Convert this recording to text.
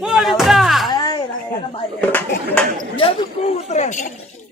கோவிந்தா. ஏய், நான் என்ன மாதிரி? எதுக்கு ஊத்துறேன்?